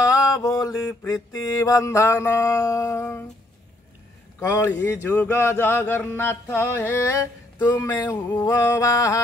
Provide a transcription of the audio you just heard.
ବୋଲି ପ୍ରୀତି ବନ୍ଧନ। କଳି ଯୁଗ ଜଗନ୍ନାଥ ହେ ତୁମେ ହୁଅ।